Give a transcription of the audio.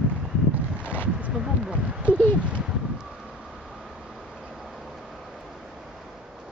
It's my bum bum.